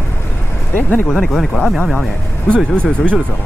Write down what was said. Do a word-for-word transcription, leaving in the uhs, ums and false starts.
え、何これ何これ何これ、雨雨雨、嘘でしょ嘘でしょ嘘でしょ。